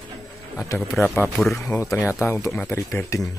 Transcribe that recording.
Ada beberapa bur. Oh, ternyata untuk materi bedding.